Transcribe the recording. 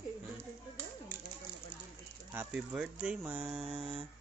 Happy birthday, Ma.